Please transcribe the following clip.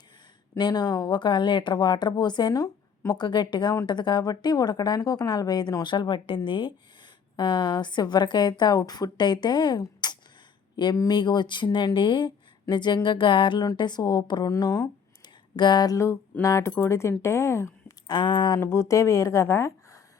నేను 1 litre water పోసాను. ముక్క గట్టిగా ఉంటుంది కాబట్టి ఉడకడానికి ఒక 45 నిమిషాలు పట్టింది. చివరికైతే అవుట్పుట్ అయితే ఎమ్మీగా వచ్చిందండి. నిజంగా గారెలు ఉంటే సూపర్ ఉన్ను. గారెలు నాటుకోడి తింటే ఆ అనుభూతే వేరు కదా.